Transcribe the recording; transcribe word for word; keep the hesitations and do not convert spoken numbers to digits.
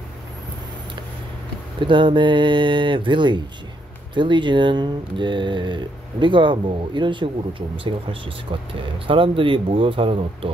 그 다음에 village. village는 이제 우리가 뭐 이런 식으로 좀 생각할 수 있을 것 같아. 사람들이 모여 사는 어떤.